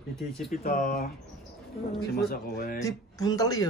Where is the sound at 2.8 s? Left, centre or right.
Centre.